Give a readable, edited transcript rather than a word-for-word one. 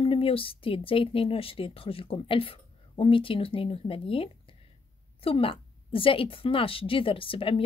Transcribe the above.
860 زائد 22 تخرج لكم 1282، ثم زائد 12 جذر.